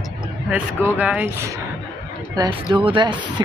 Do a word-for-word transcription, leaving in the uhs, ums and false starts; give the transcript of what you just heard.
Let's go, guys. Let's do this.